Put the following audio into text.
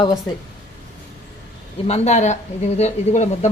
వస్తాయి. ఈ మందార, ఇది కూడా ముద్ద.